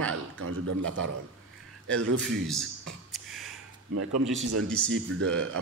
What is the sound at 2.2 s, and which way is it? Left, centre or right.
Speech, centre.